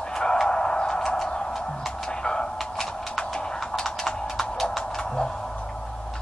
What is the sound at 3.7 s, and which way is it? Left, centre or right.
Typing, centre.